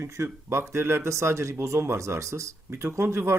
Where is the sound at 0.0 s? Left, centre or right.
Right.